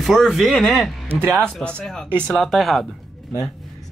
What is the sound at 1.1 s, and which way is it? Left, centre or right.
Speech, right.